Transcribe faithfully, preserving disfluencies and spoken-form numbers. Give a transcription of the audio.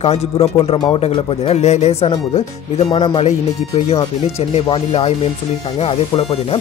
காஞ்சிபுரம் போன்ற மாவட்டங்களில் பார்த்தீங்கன்னா லே லேசான முதல் மிதமான மழை இன்னைக்கு பெய்யும் அப்படின்னு சென்னை வானிலை ஆய்வு மையம் சொல்லியிருக்காங்க. அதே போல் பார்த்தீங்கன்னா.